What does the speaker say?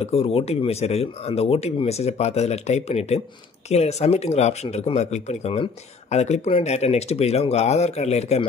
ஒரு OTP message, அந்த OTP மெசேஜை பார்த்து அதில் டைப் பண்ணிவிட்டு கீழே சப்மிட்டுங்கிற ஆப்ஷன் இருக்கும், அதை கிளிக் பண்ணிக்கோங்க. அதை கிளிக் பண்ண டேட்டா நெக்ஸ்ட் பேஜில் உங்கள் ஆதார் கார்டில் இருக்க.